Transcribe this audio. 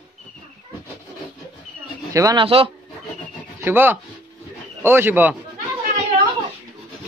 Shiva, ଆସ। ଶିବ, ଓ ଶିବ।